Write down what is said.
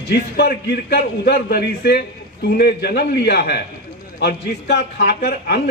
जिस पर गिरकर उदर दरी से तूने जन्म लिया है और जिसका खाकर अन्न।